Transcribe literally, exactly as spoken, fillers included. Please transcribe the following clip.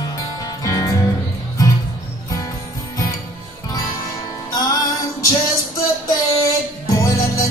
I'm just a bad boy.